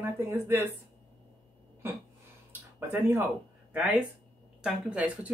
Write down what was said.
Thing is this? But anyhow, guys, thank you guys for tuning.